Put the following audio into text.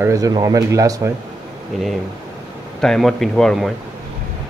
আৰু এযোৰ normal glass হয়, এনেই টাইমত পিন্ধো আৰু মই।